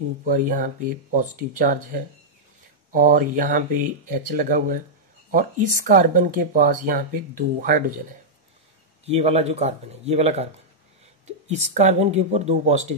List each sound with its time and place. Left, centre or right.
0.2 s speech: right
9.0 s speech: right